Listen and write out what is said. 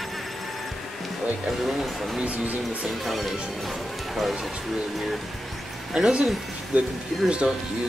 Like, everyone in front of me is using the same combination of cars. It's really weird. I know the computers don't use.